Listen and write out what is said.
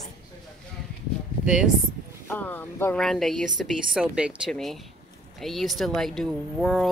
This veranda used to be so big to me. I used to like do